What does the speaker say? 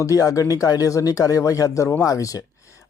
નોંધી આગળની કાયદેસરની કાર્યવાહી હાથ ધરવામાં આવી છે.